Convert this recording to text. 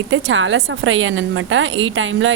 అయితే చాలా సఫర్ అయ్యాను అనమాట ఈ టైంలో.